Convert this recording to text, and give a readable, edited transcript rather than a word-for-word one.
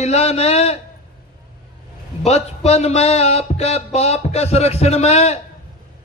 महिला ने बचपन में आपके बाप के संरक्षण में।